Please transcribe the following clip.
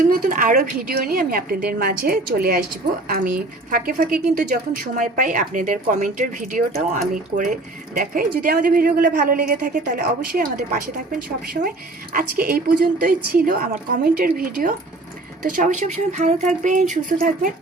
নতুন আরও ভিডিও নিয়ে আমি আপনাদের মাঝে চলে আসব। আমি ফাঁকে ফাঁকে কিন্তু যখন সময় পাই আপনাদের কমেন্টের ভিডিওটাও আমি করে দেখাই। যদি আমাদের ভিডিওগুলো ভালো লেগে থাকে তাহলে অবশ্যই আমাদের পাশে থাকবেন সবসময়। আজকে এই পর্যন্তই ছিল আমার কমেন্টের ভিডিও। তো সবাই সবসময় ভালো থাকবেন, সুস্থ থাকবেন।